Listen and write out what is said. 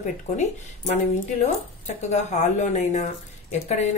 పెట్టుకొని మనం ఇంటిలో చక్కగా హాల్లోనైనా ఎక్కడైనా.